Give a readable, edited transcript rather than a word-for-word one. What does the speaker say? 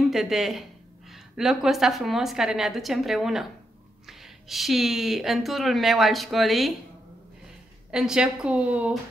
De locul ăsta frumos care ne aduce împreună. Și în turul meu al școlii încep cu